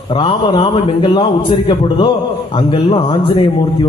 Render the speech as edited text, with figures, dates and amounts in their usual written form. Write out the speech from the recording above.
ராம நாமம் எங்கெல்லாம் உச்சரிக்கப்படுதோ அங்கெல்லாம் ஆஞ்சநேய மூர்த்தி.